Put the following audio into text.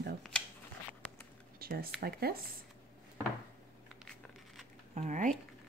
Just like this. All right.